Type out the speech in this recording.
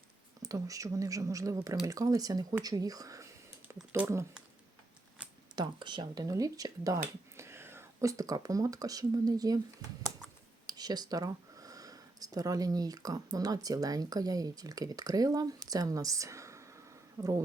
Тому що вони вже, можливо, примелькалися, не хочу їх повторно. Так, ще один олівчик. Далі. Ось така помадка ще в мене є. Ще стара, стара лінійка. Вона ціленька, я її тільки відкрила. Це в нас.